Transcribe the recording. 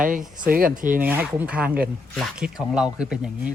ซื้อกันทีนึงให้คุ้มค่าเงิน หลักคิดของเราคือเป็นอย่างนี้